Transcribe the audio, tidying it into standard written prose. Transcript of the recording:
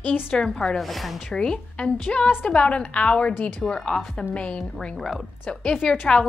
eastern part of the country and just about an hour detour off the main ring road. So if you're traveling